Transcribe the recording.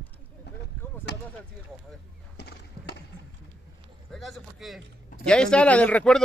Pero ¿cómo se la das al ciego? A ver. Véngase porque... Y ahí está la del recuerdo.